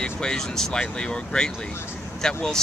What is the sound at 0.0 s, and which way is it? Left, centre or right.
Speech, centre.